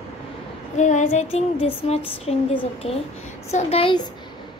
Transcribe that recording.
Okay guys, I think this much string is okay. So guys,